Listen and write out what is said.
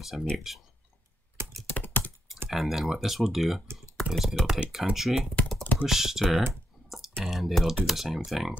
It's a mut. And then what this will do is it'll take country pushStr, and it'll do the same thing.